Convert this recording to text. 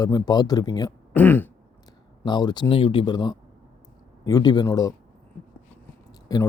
எல்லாருமே பார்த்துருப்பீங்க. நான் ஒரு சின்ன யூடியூபர் தான். யூடியூப் என்னோட.